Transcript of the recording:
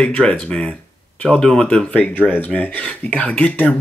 Fake dreads, man. What y'all doing with them fake dreads, man? You gotta get them